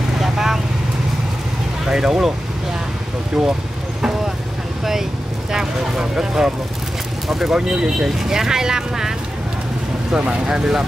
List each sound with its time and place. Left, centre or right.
0.2 s vehicle: centre
1.9 s speech: centre
3.4 s speech: centre
5.5 s speech: centre
10.1 s speech: centre